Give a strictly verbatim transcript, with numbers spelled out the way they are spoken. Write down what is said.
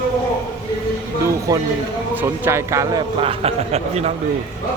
ดูคนสนใจการแล่ปลา พี่น้องดู